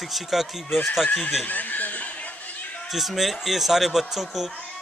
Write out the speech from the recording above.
शिक्षिका की व्यवस्था की गई है, जिसमें ये सारे बच्चों को।